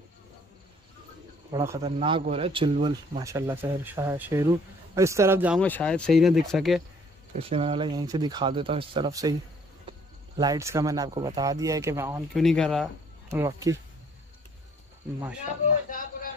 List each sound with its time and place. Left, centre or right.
1.5 s speech: centre
1.8 s speech: right
5.6 s speech: centre
7.3 s speech: right
12.4 s speech: centre
13.5 s speech: centre